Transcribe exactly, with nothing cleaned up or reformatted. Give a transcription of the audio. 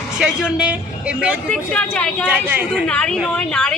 সেই জন্যে এই মে প্রত্যেকটা জায়গায় শুধু নারী নয়, নারী।